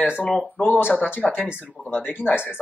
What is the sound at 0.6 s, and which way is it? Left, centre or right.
Speech, left.